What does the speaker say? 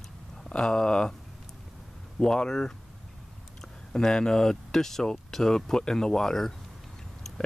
Water, and then dish soap to put in the water.